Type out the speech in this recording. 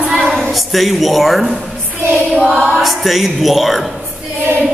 Stay warm. Stay warm. Stayed warm.